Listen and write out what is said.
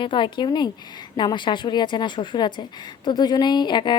তো আর কেউ নেই, না আমার শাশুড়ি আছে না শ্বশুর আছে, তো দুজনেই একা।